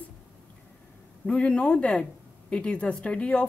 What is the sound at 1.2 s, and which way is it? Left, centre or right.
A woman's voice, centre.